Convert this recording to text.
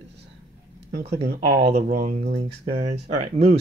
I'm clicking all the wrong links, guys. All right, Moose.